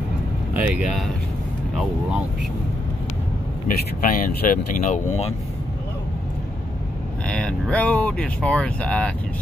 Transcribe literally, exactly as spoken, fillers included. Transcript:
Hey guys, old lonesome Mister Pan seventeen oh one. Hello. And road as far as the eye can